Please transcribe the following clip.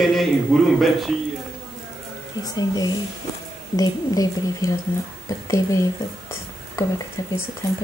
يقولون بلشي. He's saying they believe, he doesn't know, but they believe that Göbekli Tepe is a temple.